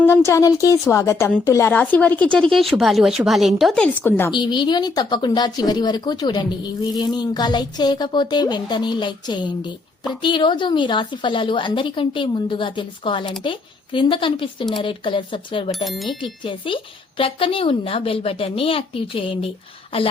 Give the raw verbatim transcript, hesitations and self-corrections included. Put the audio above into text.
రంగం ఛానల్ కి స్వాగతం. తులా రాశి వారికి జరిగే శుభాలు అశుభాలేంటో తెలుసుకుందాం. ఈ వీడియోని తప్పకుండా చివరి వరకు చూడండి. ఈ వీడియోని ఇంకా లైక్ చేయకపోతే వెంటనే లైక్ చేయండి. ప్రతిరోజు మీ రాశి ఫలాలు అందరికంటే ముందుగా తెలుసుకోవాలంటే క్రింద కనిపిస్తున్న red colour subscribe button ని క్లిక్ చేసి ప్రక్కనే ఉన్న బెల్ బటన్ ని యాక్టివ్ చేయండి. అలా.